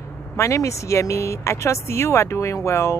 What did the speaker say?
My name is Yemi. I trust you are doing well.